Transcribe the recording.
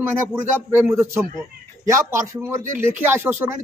महिन्यापूर्वीचा बेमुदत संप या पार्श्वभूमीवर जे लेखी आश्वासन आणि